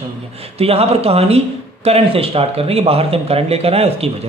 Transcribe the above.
हो गया। तो यहाँ पर कहानी करंट से स्टार्ट कर रहे हैं कि बाहर से हम करंट लेकर आए उसकी वजह।